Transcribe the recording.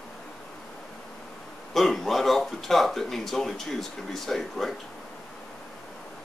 Boom, right off the top, that means only Jews can be saved, right?